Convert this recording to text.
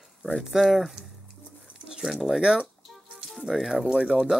Right there. Straighten the leg out. There you have a leg all done.